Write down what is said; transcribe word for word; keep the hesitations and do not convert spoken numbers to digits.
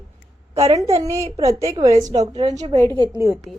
कारण त्यांनी प्रत्येक वेळेस डॉक्टरांची भेट घेतली होती.